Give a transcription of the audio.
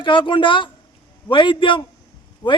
కాకుండా వైద్యం.